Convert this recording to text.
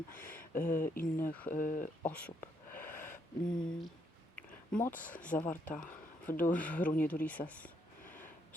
innych osób. Moc zawarta w runie Thurisaz.